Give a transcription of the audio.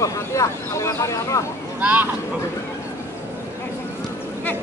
Nanti ya, kali anu.